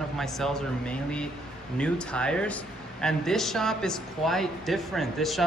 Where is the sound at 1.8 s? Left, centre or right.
Centre.